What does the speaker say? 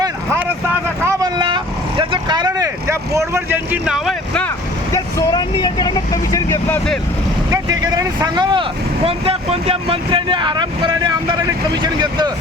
पण हा रस्ता असा का बनला याचं कारण आहे, त्या बोर्डवर ज्यांची नावं आहेत ना, त्या चोरांनी याच्याकडनं कमिशन घेतलं असेल. त्या ठेकेदारांनी सांगावं कोणत्या कोणत्या मंत्र्याने, आरामखोराने, आमदारांनी कमिशन घेतलं.